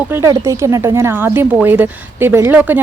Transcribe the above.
പൂക്കളുടെ അടുത്തേക്കാണ് കേട്ടോ ഞാൻ ആദ്യം പോയത്. വെള്ളമൊക്കെ ഞാൻ